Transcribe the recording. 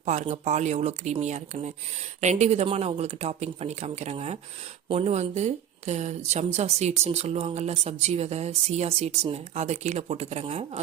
பாருங்கள், பால் எவ்வளோ க்ரீமியாக இருக்குன்னு. ரெண்டு விதமாக நான் உங்களுக்கு டாப்பிங் பண்ணி காமிக்கிறேங்க. ஒன்று வந்து இந்த சம்சா சீட்ஸ்ன்னு சொல்லுவாங்கள்ல, சப்ஜி விதை, சியா சீட்ஸ்னு, அதை கீழே போட்டுக்கிறேங்க.